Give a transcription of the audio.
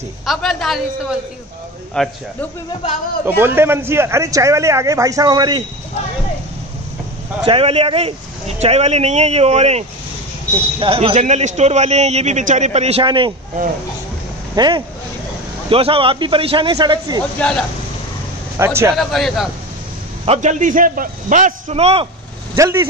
अपना दादी से बोलती हूँ। अच्छा तो बोल दे मनसी। अरे चाय वाले आ गए भाई साहब हमारी, चाय वाले आ गए। चाय वाले नहीं है ये और हैं, ये जनरल स्टोर वाले हैं, ये भी बेचारे परेशान हैं। हैं तो साहब आप भी परेशान हैं सड़क से? बहुत ज्यादा। अच्छा। बहुत ज्यादा परेशान। अब जल्दी से बस सुनो, जल्दी से।